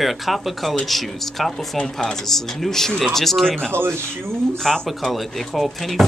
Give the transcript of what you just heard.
Pair of copper colored shoes, copper Foamposites. It's a new shoe that just came out. Copper colored shoes? Copper colored. They're called Penny.